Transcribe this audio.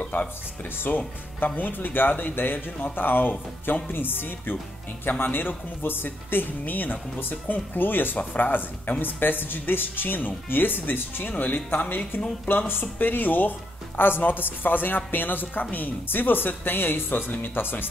Otávio se expressou, está muito ligado à ideia de nota-alvo, que é um princípio em que a maneira como você termina, como você conclui a sua frase, é uma espécie de destino. E esse destino ele está meio que num plano superior às notas que fazem apenas o caminho. Se você tem aí suas limitações